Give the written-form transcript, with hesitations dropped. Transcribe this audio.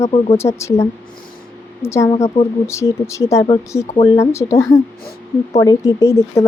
কাপড় গোছাচ্ছিলাম, জামা কাপড় গুছিয়ে টুছিয়ে তারপর কী করলাম সেটা পরের ক্লিপেই দেখতে।